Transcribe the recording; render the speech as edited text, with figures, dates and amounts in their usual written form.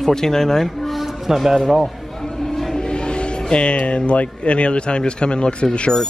$14.99. It's not bad at all. And like any other time, just come and look through the shirts.